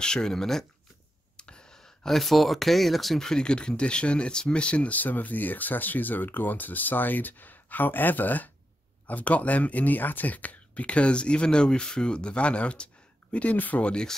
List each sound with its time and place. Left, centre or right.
0.0 s speech: centre
1.3 s a sound: centre
2.0 s speech: centre; by 13.8 s left
13.8 s speech: centre